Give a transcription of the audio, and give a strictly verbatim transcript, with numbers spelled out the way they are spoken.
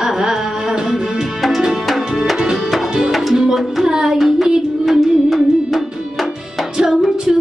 못다 익은 청춘.